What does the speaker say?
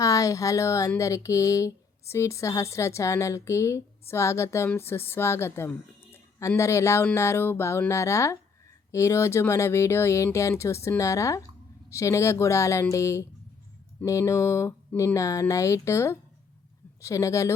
Hi hello అందరికీ sweet సహస్ర ఛానల్కి స్వాగతం సుస్వాగతం. అందరు ఎలా ఉన్నారు? బాగున్నారా? ఈరోజు మన వీడియో ఏంటి అని చూస్తున్నారా? శనగ గుడాలండి. నేను నిన్న నైట్ శనగలు.